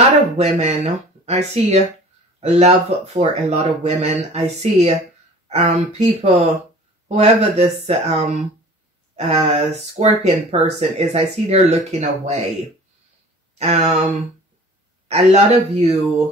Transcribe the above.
Lot of women, I see love for a lot of women. I see people, whoever this Scorpion person is, I see they're looking away. A lot of you